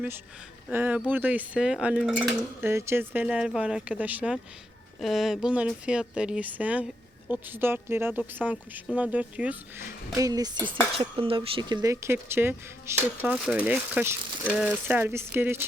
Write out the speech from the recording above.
Burada ise alüminyum cezveler var arkadaşlar. Bunların fiyatları ise 34 lira 90 kuruş. Bunlar 450 cc çapında bu şekilde kepçe, şeffaf böyle kaşık, servis gereç.